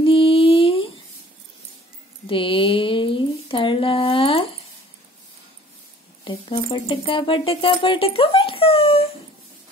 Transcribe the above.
They ಕಳ್ಳ ಪಟಕ ಪಟಕ ಪಟಕ ಪಟಕ ಪಟಕ.